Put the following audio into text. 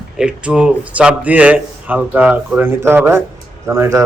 একটু চাপ দিয়ে হালকা করে নিতে হবে যেন এটা।